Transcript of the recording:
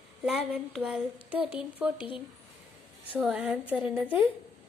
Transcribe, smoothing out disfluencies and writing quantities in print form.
11, 12, 13, 14. So answer என்னது?